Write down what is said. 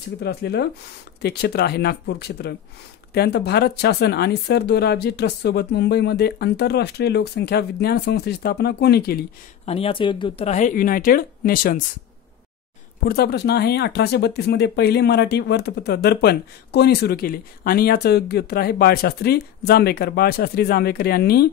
क्षेत्र असलेलं ते क्षेत्र आहे नागपूर क्षेत्र. त्यानंतर भारत शासन आणि सर दोराबजी ट्रस्टसोबत मुंबईमध्ये आंतरराष्ट्रीय लोकसंख्या विज्ञान संस्थेची स्थापना कोणी केली? आणि याचं योग्य उत्तर आहे युनायटेड नेशन्स. पुढचा प्रश्न आहे, 1832मध्ये पहिले मराठी वृत्तपत्र दर्पण कोणी सुरू केले? आणि याचं योग्य उत्तर आहे बाळशास्त्री जांभेकर. बाळशास्त्री जांभेकर यांनी.